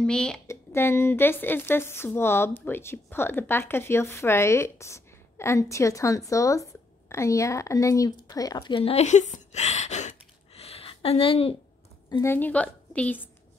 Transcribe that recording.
Me. Then this is the swab, which you put at the back of your throat and to your tonsils, and yeah, and then you put it up your nose. And then you got these.